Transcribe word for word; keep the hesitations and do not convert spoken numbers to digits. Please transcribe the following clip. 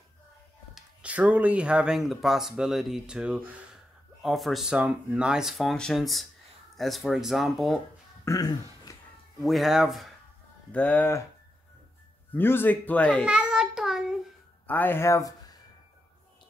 Truly having the possibility to offer some nice functions, as for example, we have the music play. I have.